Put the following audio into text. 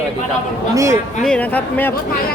นี่นะครับแม่